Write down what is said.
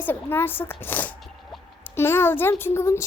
Neyse, ben artık bunu alacağım çünkü bunu.